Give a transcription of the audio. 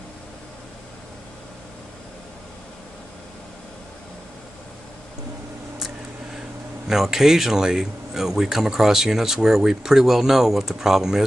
Now occasionally we come across units where we pretty well know what the problem is.